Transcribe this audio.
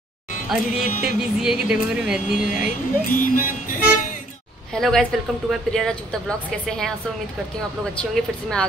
और ये इतने बिजी है कि देखो मेरी मेहंदी नहीं लगाई। Hello guys, welcome to my Priya Rajput vlogs. कैसे हैं आप सब? उम्मीद करती हूँ आप लोग अच्छे होंगे। फिर से मैं आ